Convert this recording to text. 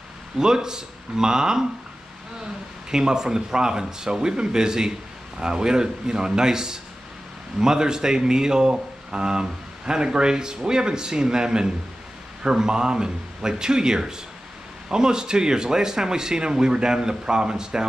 Lut's mom came up from the province, so we've been busy. We had a nice Mother's Day meal. Hannah Grace, we haven't seen them and her mom in like 2 years. Almost 2 years. The last time we seen them, we were down in the province, down.